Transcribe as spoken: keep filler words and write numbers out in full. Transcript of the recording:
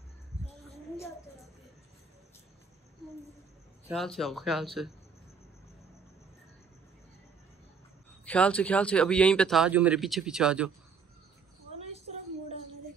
ख्याल से आओ, ख्याल से, ख्याल से, ख्याल से। अभी यहीं पे था जो मेरे पीछे पीछे आ जाओ।